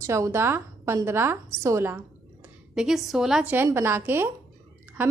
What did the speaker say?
14, 15, 16। देखिए 16 चैन बना के हम।